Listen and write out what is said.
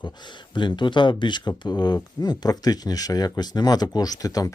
Блін, тут більш ну, практичніше якось. Нема такого, що ти там.